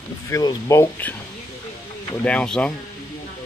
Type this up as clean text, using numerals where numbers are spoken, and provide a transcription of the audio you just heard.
The Phillips bolt. Go down some.